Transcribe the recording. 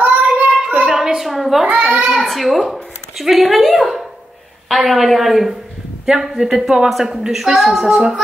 Je peux fermer sur mon ventre avec mon petit haut. Tu veux lire un livre? Allez, on va lire un livre. Viens, vous allez peut-être pouvoir voir sa coupe de cheveux si on s'assoit.